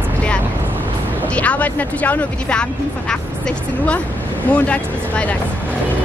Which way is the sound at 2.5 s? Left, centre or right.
Centre.